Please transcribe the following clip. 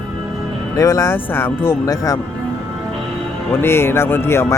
ในเวลา3 ทุ่มนะครับ วันนี้นักท่องเที่ยวมา